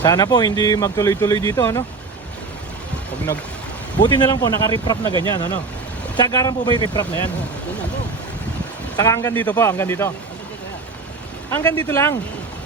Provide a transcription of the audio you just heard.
Sana po hindi magtuloy-tuloy dito, ano? Buti na lang po naka-riprap na ganyan, ano? Sagaran po ba yung riprap na yan? Saka hanggang dito po, hanggang dito. Hanggang dito lang.